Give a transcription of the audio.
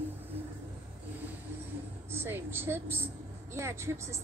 Same chips. Yeah, chips is.